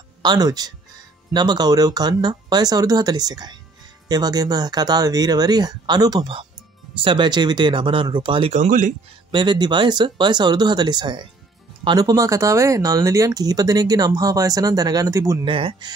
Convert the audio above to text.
අනුජ් නම ගෞරව් ඛන්නා, වයස අවුරුදු 41යි. ඒ වගේම කතාවේ වීරවරිය අනුපමා. සැබෑ ජීවිතයේ නම නම් රුපාලි ගංගුලි. මේ වෙද්දි වයස අවුරුදු 46යි. අනුපමා කතාවේ නල් නිළියන් කිහිප දෙනෙක්ගේ නම් හා වයස නම් දැනගන්න තිබුණේ නෑ.